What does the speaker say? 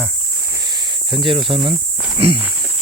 현재로서는.